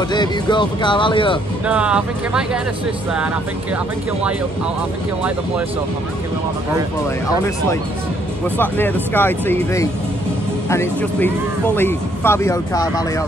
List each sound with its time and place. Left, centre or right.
0.1 s speech: centre
1.7 s speech: centre
8.5 s speech: centre